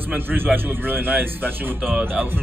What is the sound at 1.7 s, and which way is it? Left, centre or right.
Speech, right.